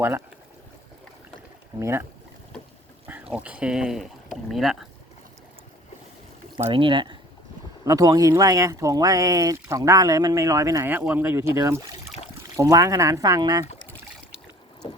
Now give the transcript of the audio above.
ละ ไม่มีละ โอเค ไม่มีละ ปล่อยไว้นี่แหละ เราถ่วงหินไว้ไงถ่วงไว้สองด้านเลยมันไม่ลอยไปไหนอะอวนก็อยู่ที่เดิม ผมวางขนานฟังนะ